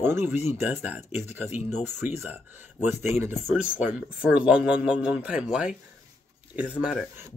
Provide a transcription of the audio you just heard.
Only reason he does that is because he knows Frieza was staying in the first form for a long, long, long, long time. Why? It doesn't matter.